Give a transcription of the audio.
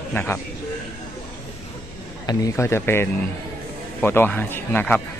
นะครับ อันนี้ก็จะเป็น Photo Hutch นะครับ